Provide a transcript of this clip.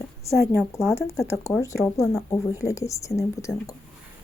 Задня обкладинка також зроблена у вигляді стіни будинку.